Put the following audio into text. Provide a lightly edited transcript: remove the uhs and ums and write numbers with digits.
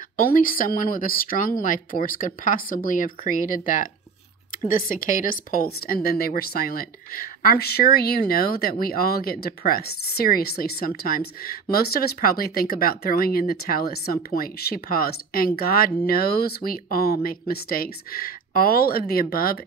Only someone with a strong life force could possibly have created that. The cicadas pulsed, and then they were silent. I'm sure you know that we all get depressed, seriously sometimes. Most of us probably think about throwing in the towel at some point. She paused. And God knows we all make mistakes. All of the above.